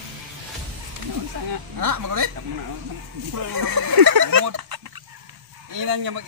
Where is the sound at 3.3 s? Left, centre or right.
Right.